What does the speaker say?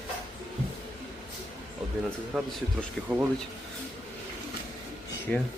11 градусів, трошки холодить. Ще.